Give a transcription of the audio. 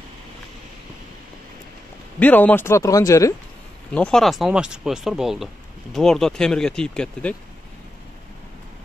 Бир алмаштыра турган жери, но фарасын алмаштырып коесуздар, болду. Двордо темирге тийип кетти дейт.